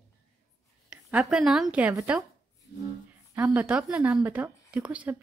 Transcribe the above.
आपका नाम क्या है बताओ, नाम बताओ, अपना नाम बताओ। देखो सब।